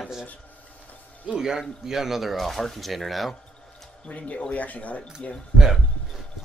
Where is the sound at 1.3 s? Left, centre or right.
Centre.